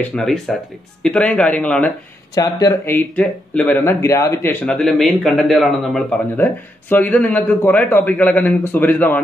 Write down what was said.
Stationary satellites. ഇത്രയും കാര്യങ്ങളാണ് chapter 8 വരുന്ന ഗ്രാവിറ്റേഷൻ, അതിലെ മെയിൻ കണ്ടന്റുകളാണ് നമ്മൾ പറഞ്ഞത്. സോ ഇത് നിങ്ങൾക്ക് കുറെ ടോപ്പിക്കുകളൊക്കെ നിങ്ങൾക്ക് സുപരിചിതമാണ്.